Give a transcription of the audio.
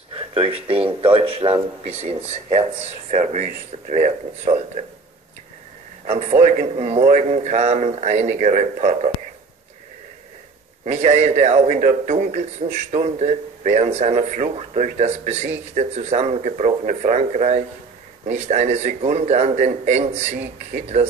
Durch den Deutschland bis ins Herz verwüstet werden sollte. Am folgenden Morgen kamen einige Reporter. Michael, der auch in der dunkelsten Stunde während seiner Flucht durch das besiegte, zusammengebrochene Frankreich nicht eine Sekunde an den Endsieg Hitlers